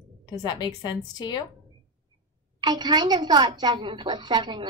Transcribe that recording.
Does that make sense to you? I kind of thought 7 plus 7.